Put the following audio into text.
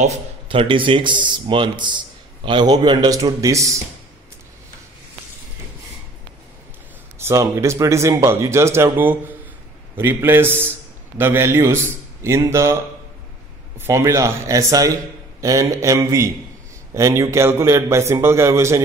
Of 36 months. I hope you understood this sum. It is pretty simple. You just have to replace the values in the formula SI and MV, and you calculate by simple calculation.